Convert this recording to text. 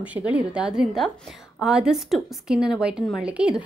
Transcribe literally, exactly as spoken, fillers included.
ಅಂಶಗಳಿರುತ್ತೆ. ಆದ್ದರಿಂದ ಆದಷ್ಟು ಸ್ಕಿನ್ನನ್ನು ವೈಟನ್ ಮಾಡಲಿಕ್ಕೆ ಇದು.